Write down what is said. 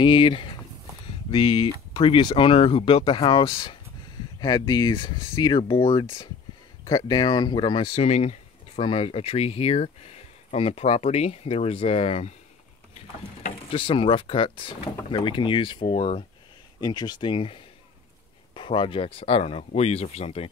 Need. The previous owner who built the house had these cedar boards cut down, what I'm assuming from a tree here on the property. There was just some rough cuts that we can use for interesting projects. I don't know. We'll use it for something.